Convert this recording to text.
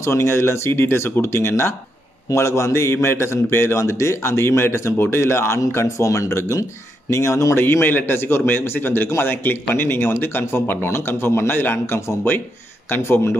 So நீங்கள் இதில் C டீட்டெயில்ஸை கொடுத்தீங்கன்னா உங்களுக்கு வந்து இமெயில் அட்ரஸ் பேர் வந்துட்டு அந்த இமெயில் அட்ரஸ் போட்டு இதில் அன்கன்ஃபார்ம்னு இருக்கும். நீங்கள் வந்து உங்களோட இமெயில் அட்ரஸுக்கு ஒரு மெசேஜ் வந்திருக்கும், அதை கிளிக் பண்ணி நீங்கள் வந்து கன்ஃபார்ம் பண்ணணும். கன்ஃபார்ம் பண்ணால் இதில் அன்கன்ஃபார்ம் போய் கன்ஃபார்ம்.